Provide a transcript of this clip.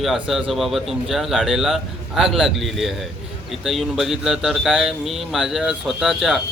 असं असं बाबा तुमच्या गाडीला आग लागलेली आहे. इथं येऊन बघितलं तर काय, मी माझ्या स्वतःच्या.